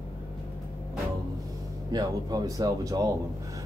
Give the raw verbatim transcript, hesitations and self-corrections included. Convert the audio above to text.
Um, yeah, we'll probably salvage all of them.